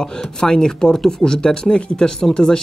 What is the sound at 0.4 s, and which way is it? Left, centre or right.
Speech, left.